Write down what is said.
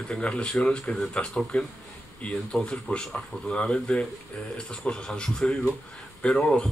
Tengas lesiones que te trastoquen y entonces, pues afortunadamente estas cosas han sucedido, pero los